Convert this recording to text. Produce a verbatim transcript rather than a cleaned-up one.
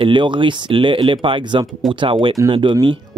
Lè, lè, lè pa egzanp ou ta wè nan dòmi.